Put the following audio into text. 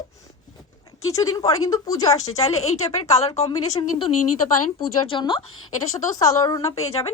কিছুদিন পরে কিন্তু পূজা আসছে, চাইলে এই টাইপের কালার কম্বিনেশন কিন্তু নিয়ে নিতে পারেন পূজার জন্য। এটার সাথেও সালোয়ার ওড়না পেয়ে যাবেন।